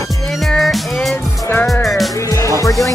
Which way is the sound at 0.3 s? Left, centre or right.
Centre.